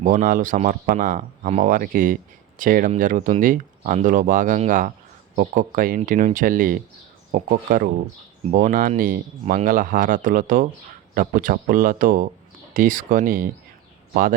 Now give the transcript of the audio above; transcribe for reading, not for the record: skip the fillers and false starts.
బోనాలు సమర్పణ అమ్మవారికి చేయడం జరుగుతుంది. అందులో భాగంగా ఒక్కొక్క ఇంటి నుంచి వెళ్ళి ఒక్కొక్కరు బోనాన్ని మంగళహారతులతో, డప్పు చప్పుళ్ళతో తీసుకొని పాద.